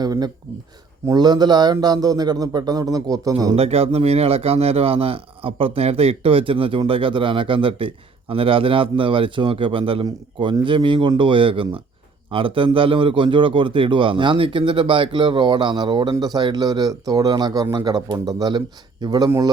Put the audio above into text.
പിന്നെ മുള്ളെന്തലായോണ്ടാന്ന് തോന്നി കിടന്ന് പെട്ടെന്ന് പെട്ടെന്ന് കൊത്തുന്നത്. ചൂണ്ടയ്ക്കകത്ത് മീനെ ഇളക്കാൻ നേരമാണ് അപ്പുറത്ത് നേരത്തെ ഇട്ട് വെച്ചിരുന്ന ചൂണ്ടയ്ക്കകത്തൊരു അനക്കം തട്ടി. അന്നേരം അതിനകത്ത് നിന്ന് വലിച്ചു നോക്കിയപ്പോൾ എന്തായാലും കൊഞ്ച് മീൻ കൊണ്ടുപോയേക്കുന്നു. അടുത്ത എന്തായാലും ഒരു കൊഞ്ചൂടെ കൊടുത്ത് ഇടുവാണ്. ഞാൻ നിൽക്കുന്നതിന്റെ ബാക്കിൽ റോഡാണ്. റോഡിന്റെ സൈഡിൽ ഒരു തോട് കണക്കൊരെണ്ണം കിടപ്പുണ്ട്. എന്തായാലും ഇവിടെ മുള്ള്.